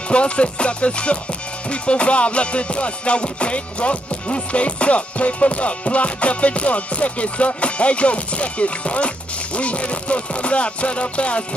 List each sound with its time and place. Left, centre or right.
0.1 s music: left